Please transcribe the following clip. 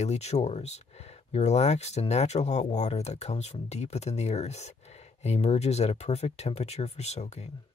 Daily chores. We relaxed in natural hot water that comes from deep within the earth and emerges at a perfect temperature for soaking.